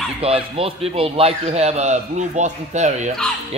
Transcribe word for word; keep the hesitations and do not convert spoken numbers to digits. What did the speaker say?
Because most people like to have a blue Boston Terrier.